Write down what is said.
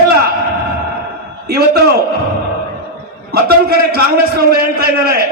ಇಲ್ಲ. ಇವತ್ತು ಮತ್ತೊಂದ್ ಕಡೆ ಕಾಂಗ್ರೆಸ್ನವರು ಹೇಳ್ತಾ ಇದ್ದಾರೆ.